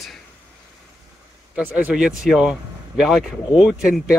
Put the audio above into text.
Das also jetzt hier Werk Rotenberg.